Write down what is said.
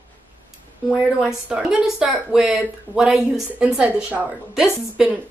Where do I start? I'm gonna start with what I use inside the shower. This has been an